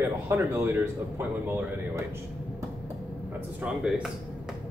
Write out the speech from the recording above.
We have 100 milliliters of 0.1 molar NaOH. That's a strong base.